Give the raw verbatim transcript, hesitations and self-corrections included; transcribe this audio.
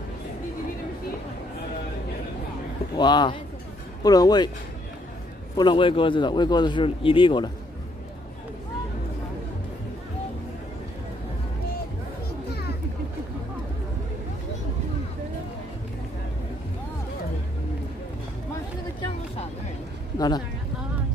哇，不能喂，不能喂鸽子的，喂鸽子是 illegal 的。妈，是那个酱油啥的人？拿来。